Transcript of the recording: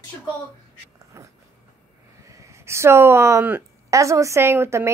So, as I was saying with the main